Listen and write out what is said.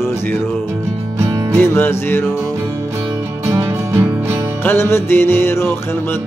Zéro ديما zéro. قلم الدينيرو قلم.